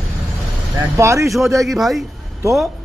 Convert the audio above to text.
बारिश हो जाएगी भाई तो।